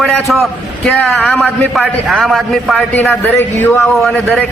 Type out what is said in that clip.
પડ્યા છો કે આમ આદમી પાર્ટીના દરેક યુવાઓ અને દરેક.